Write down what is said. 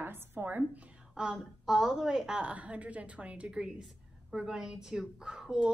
Form, all the way at 120 degrees. We're going to cool.